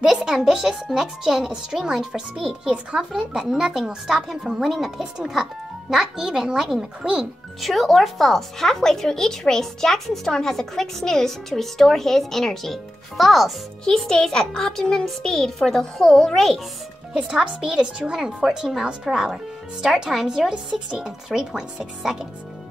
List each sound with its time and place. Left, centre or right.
0.0 s music: centre
0.3 s speech: centre
7.6 s speech: centre
17.1 s speech: centre